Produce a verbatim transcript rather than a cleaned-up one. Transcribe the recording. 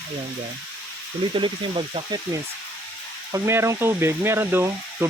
Ayan dyan. Tuloy-tuloy kasi yung bagsak. It means, pag merong tubig, meron daw tubig.